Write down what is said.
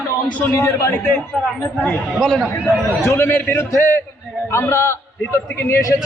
অংশ নিজের বাড়িতে বলে না। জুলুমের বিরুদ্ধে আমরা ভিতর থেকে নিয়ে এসেছি।